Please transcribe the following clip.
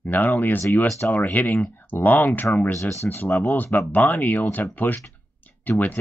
Not only is the U.S. dollar hitting long-term resistance levels, but bond yields have pushed to